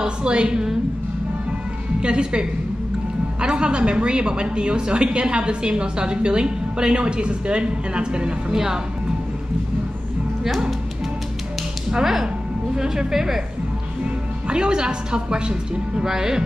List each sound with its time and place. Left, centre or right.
0.0 s a woman's voice: right
2.0 s a woman's voice: right
11.9 s speech: centre
14.5 s a woman's voice: right